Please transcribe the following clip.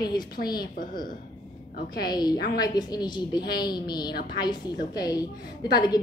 His plan for her. Okay, I don't like this energy, the Hangman, a Pisces, okay? They about to get